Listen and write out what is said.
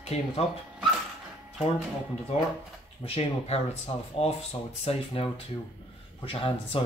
Key in the top, turn, open the door. The machine will power itself off, so it's safe now to put your hands inside.